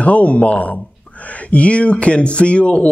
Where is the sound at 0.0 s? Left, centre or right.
Left.